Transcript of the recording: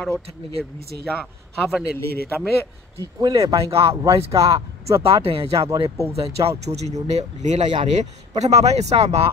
တော့ technical reason ရ Havertz နဲ့လဲတယ်။ဒါပေမဲ့ဒီကွင်းလယ်ပိုင်းက Rice ကကြွက်သားဒဏ်ရာရသွားတဲ့ပုံစံကြောင့်ဂျိုဂျင်ညိုနဲ့လဲလိုက်ရတယ်။ပထမပိုင်းအစမှာ